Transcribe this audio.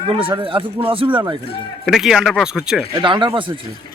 সাইডে আর তো কোনো অসুবিধা নাই এখানে। এটা কি আন্ডারপাস হচ্ছে? এটা আন্ডারপাস হচ্ছে।